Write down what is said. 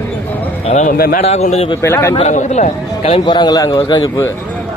அதான் மேடம் கொண்டு வந்து இப்போ எல்லாம் கிளம்பி போகிறாங்க, கிளம்பி போகிறாங்களா அங்கே ஒரு ஜிப்பு.